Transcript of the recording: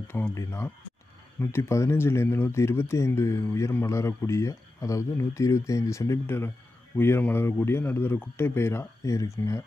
பார்த்தோம் அப்படின்னா 115லேருந்து 125 உயரம் வளரக்கூடிய, அதாவது 125 சென்டிமீட்டர் உயரம் வளரக்கூடிய நடுத்தர குட்டை பயிராக இருக்குங்க.